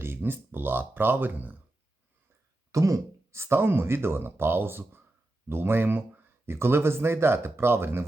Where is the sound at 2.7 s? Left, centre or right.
Right.